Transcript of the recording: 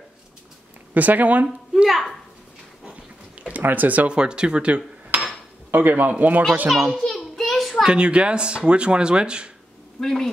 The second one? No. All right, so far it's 2 for 2. Okay, Mom, one more question, Mom. This one. Can you guess which one is which? What do you mean?